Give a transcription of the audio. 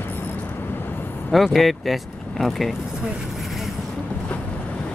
Okay, that's okay. Wait.